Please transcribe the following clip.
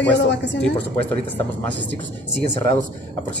Periodo vacacional? Sí, por supuesto, ahorita estamos más estrictos, siguen cerrados aproximadamente.